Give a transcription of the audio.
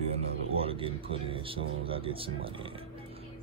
Be another order getting put in as soon as I get some money in.